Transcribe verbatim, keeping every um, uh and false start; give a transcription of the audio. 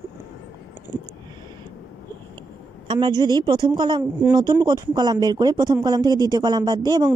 আমরা যদি প্রথম কলাম, নতুন প্রথম কলাম বের করি, প্রথম কলাম থেকে দ্বিতীয় কলাম বাদ দিই এবং।